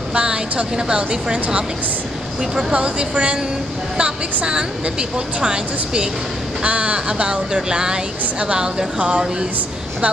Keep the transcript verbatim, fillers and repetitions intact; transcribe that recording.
By talking about different topics. We propose different topics and the people try to speak uh, about their likes, about their hobbies, about.